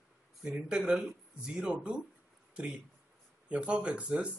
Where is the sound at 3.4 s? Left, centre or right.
Centre.